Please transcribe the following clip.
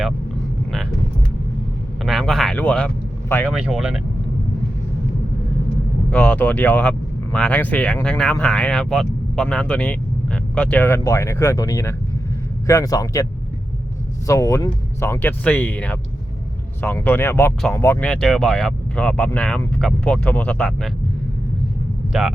แล้ว นะ น้ำก็หายรั่วแล้วครับไฟก็ไม่โชว์แล้วเนี่ย ก็ตัวเดียวครับ มาทั้งเสียงทั้งน้ำหายนะครับเพราะปั๊มน้ำตัวนี้นะก็เจอกันบ่อยในเครื่องตัวนี้นะ เครื่อง 270 274 นะครับ สองตัวเนี้ยบล็อกสองบล็อกเนี้ยเจอบ่อยครับสำหรับปั๊มน้ำกับพวกเทอร์โมสตัตนะ จะ